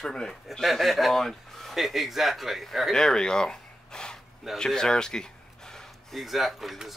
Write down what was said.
Discriminate. Just because he's blind. Exactly. Right? There we go. Now Chip Zdarsky. Exactly. There's